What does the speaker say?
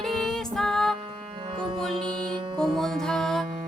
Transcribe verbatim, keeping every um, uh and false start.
রে সা, কোমল নি কোমল ধা।